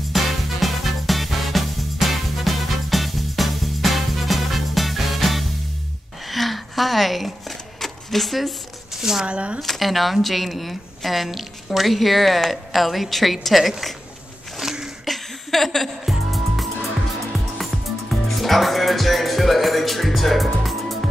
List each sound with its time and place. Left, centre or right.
0.1 s music: centre
6.2 s a sound: centre
9.2 s speech: right
9.6 s speech: centre
14.6 s a sound: centre
15.0 s music: centre